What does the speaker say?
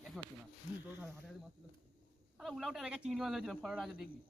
এক পাচ্ছি না। তোর হাতে হাতে মাছ তুলে। আরে উলাউটা রেখে চিংড়ি মাছ ধরেছিলাম, ফটোটা আছে দেখবি।